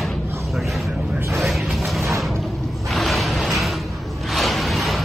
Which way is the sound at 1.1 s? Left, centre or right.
Right.